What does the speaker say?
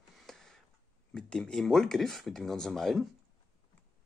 Mit dem E-Moll-Griff, mit dem ganz normalen.